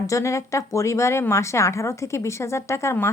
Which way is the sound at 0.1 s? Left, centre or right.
Left.